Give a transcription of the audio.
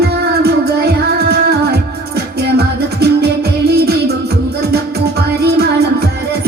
സത്യമതത്തിന്റെ തെളിദീപം സുഗന്ധപ്പൂ പരിമളം.